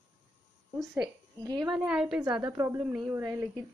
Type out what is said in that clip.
उससे ये वाले आई पे ज़्यादा प्रॉब्लम नहीं हो रहा है, लेकिन।